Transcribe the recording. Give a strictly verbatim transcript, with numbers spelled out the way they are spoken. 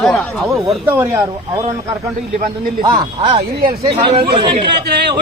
ಅವರು ಹೊಡೆದವರು ಯಾರು? ಅವರನ್ನು ಕರ್ಕೊಂಡು ಇಲ್ಲಿ ಬಂದು ನಿಲ್ಲಿಸಿ. ಹಾ, ಹಾ, ಇಲ್ಲಿ ಸ್ಟೇಷನ್.